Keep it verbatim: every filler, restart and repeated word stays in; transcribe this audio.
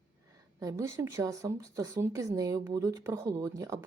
Найближчим часом стосунки з нею будуть прохолодні або.